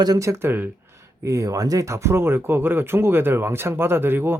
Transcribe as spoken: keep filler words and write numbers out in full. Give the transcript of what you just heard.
정책들 이 완전히 다 풀어버렸고, 그리고 중국 애들 왕창 받아들이고.